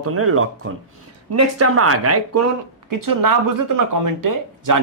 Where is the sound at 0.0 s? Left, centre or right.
Right.